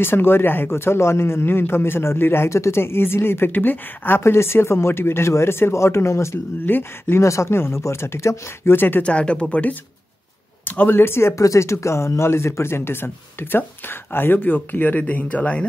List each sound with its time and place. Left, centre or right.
0.0 s speech: left
6.6 s speech: left
8.7 s speech: left
9.0 s speech: centre